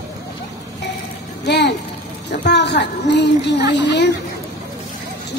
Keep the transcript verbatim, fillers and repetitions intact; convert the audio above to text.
Then, sa pakhat na hindi ahin.